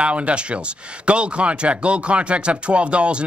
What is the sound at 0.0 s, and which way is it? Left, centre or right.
Speech, right.